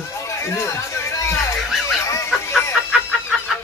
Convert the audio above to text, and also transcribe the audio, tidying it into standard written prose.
Ini.